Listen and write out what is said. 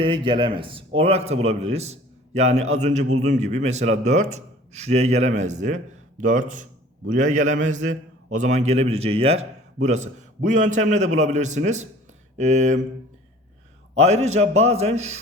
Gelemez olarak da bulabiliriz. Yani az önce bulduğum gibi mesela 4 şuraya gelemezdi. 4 buraya gelemezdi. O zaman gelebileceği yer burası. Bu yöntemle de bulabilirsiniz. Ayrıca bazen